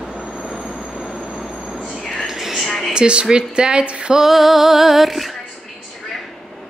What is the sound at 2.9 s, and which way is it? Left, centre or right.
Speech, right.